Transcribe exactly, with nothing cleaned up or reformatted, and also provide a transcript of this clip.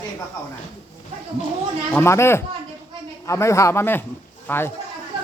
เอามาแม่ เอาไม้ผ่ามาแม่ไป.